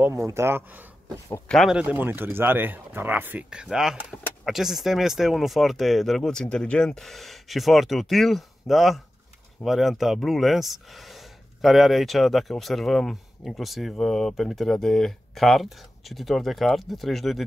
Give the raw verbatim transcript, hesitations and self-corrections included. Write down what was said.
Vom monta o cameră de monitorizare trafic, da? Acest sistem este unul foarte drăguț, inteligent și foarte util, da? Varianta Blue Lens, care are aici, dacă observăm, inclusiv uh, permiterea de card, cititor de card de treizeci și doi de.